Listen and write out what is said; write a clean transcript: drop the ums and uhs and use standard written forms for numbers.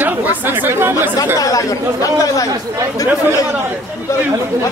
C'est pas nécessaire.